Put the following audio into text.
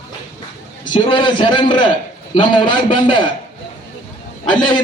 ಶಿರೂರ ಶರಣರ ನಮ್ಮ ಊರಾಗ ಬಂದ ಅಲ್ಲೇ.